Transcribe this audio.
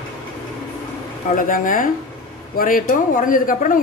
அவ்வளோதாங்க, உரையட்டும். உறைஞ்சதுக்கப்புறம்.